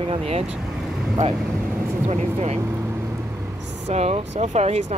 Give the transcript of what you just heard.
On the edge, but this is what he's doing. So far he's not.